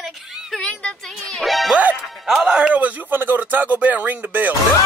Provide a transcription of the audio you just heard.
Ring them to here. What? All I heard was you finna go to Taco Bell and ring the bell.